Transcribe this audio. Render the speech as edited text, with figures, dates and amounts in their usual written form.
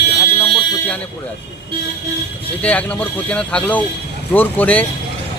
এক নম্বর খতিয়ানে পড়ে আছে। সেটা এক নম্বর খতিয়ানে থাকলেও জোর করে।